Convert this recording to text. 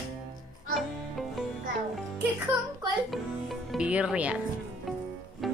¿Qué con cuál? Birria.